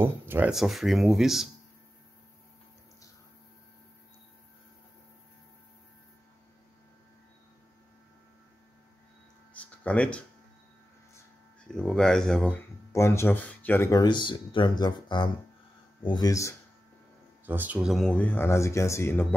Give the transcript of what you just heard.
Right, so free movies. Click on it. Here you go, guys. You have a bunch of categories in terms of movies. Just choose a movie, and as you can see in the